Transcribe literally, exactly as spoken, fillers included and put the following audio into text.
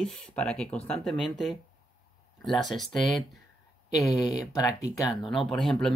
Para que constantemente las esté eh, practicando, ¿no? Por ejemplo,